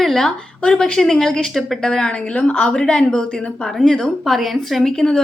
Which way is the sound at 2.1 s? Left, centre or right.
Left.